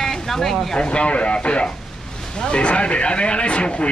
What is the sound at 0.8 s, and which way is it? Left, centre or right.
Speech, left.